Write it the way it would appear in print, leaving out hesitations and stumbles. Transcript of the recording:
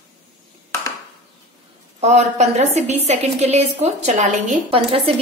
और 15 से 20 सेकंड के लिए इसको चला लेंगे। 15 से